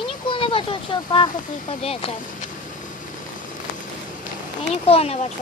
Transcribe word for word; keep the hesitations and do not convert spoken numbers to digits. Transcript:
Я ніколи не бачила черепахи приходити. Я ніколи не бачила.